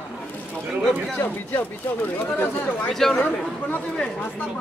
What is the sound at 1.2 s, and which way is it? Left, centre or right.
Speech, left.